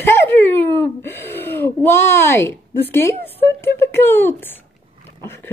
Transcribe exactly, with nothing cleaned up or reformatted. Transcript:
Bedroom! Why? This game is so difficult.